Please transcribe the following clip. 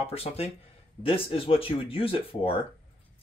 Or something, this is what you would use it for.